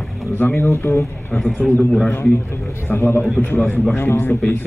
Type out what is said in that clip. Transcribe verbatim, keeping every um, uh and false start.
Za minútu, tak za celú dobu ražby sa hlava otočila zhruba štyristopäťdesiat.